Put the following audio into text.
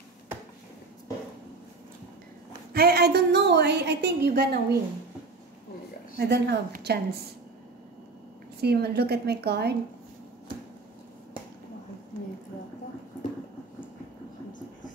I don't know. I think you're gonna win. Oh my gosh. I don't have chance. See, look at my card. 1, 2, 3, 4.